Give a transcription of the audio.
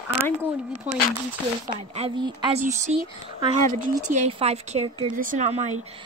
I'm going to be playing GTA 5. As you see, I have a GTA 5 character. This is not my